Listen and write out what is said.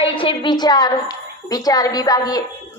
চাইছে বিচার, বিচার বিভাগীয়।